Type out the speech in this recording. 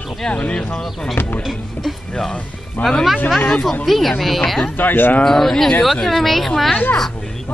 Ja. Wanneer gaan we dat dan? Ja. Maar we maken wel heel veel dingen mee, hè? Ja. New York hebben we meegemaakt.